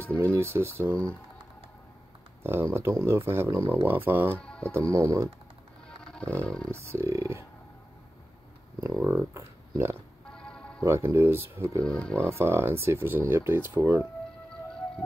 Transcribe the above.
The menu system. I don't know if I have it on my Wi-Fi at the moment. Let's see. Network. No. What I can do is hook it on Wi-Fi and see if there's any updates for it.